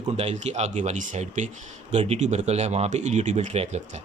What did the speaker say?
Condyle के आगे वाली साइड पे गर्डी ट्यूबरकल है, वहाँ पे इलियोटिबियल ट्रैक लगता है।